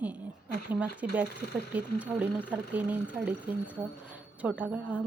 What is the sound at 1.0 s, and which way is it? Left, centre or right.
A woman's voice, centre.